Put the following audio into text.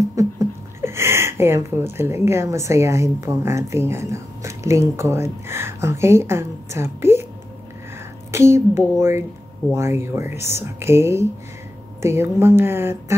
Ayan po talaga, masayahin po ang ating lingkod. Okay, ang topic, keyboard warriors. Okay? Ito yung mga